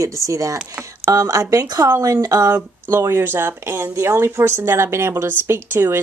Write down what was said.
Get to see that. I've been calling lawyers up, and the only person that I've been able to speak to